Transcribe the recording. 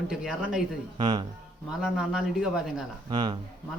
ఎర్రంగా అవుతుంది. మళ్ళా నన్నాళ్ళు ఇడిగా బాధం కాల. మళ్ళీ.